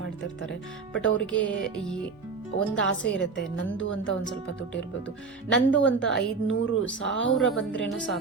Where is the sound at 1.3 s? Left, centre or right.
Centre.